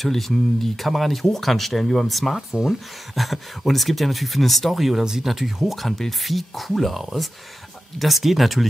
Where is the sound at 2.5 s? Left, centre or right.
Centre.